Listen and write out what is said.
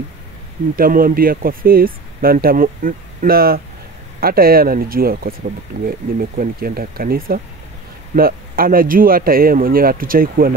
Nitamwambia kwa face na hata yeye ananijua kwa sababu nimekuwa nikienda kanisa na anajua hata yeye mwenyewe hatujai kuwa na.